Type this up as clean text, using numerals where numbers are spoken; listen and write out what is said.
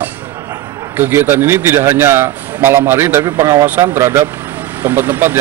Kegiatan ini tidak hanya malam hari, tapi pengawasan terhadap tempat-tempat.